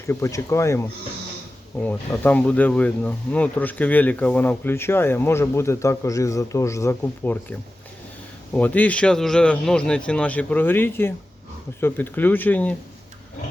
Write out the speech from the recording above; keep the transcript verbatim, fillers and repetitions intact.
Почекаємо. От, а там буде видно. Ну, трошки велика вона включає, може бути також із-за того ж закупорки. От, і зараз вже ножниці наші прогріті, все підключені.